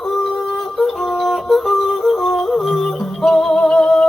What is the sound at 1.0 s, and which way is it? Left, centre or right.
Music, centre.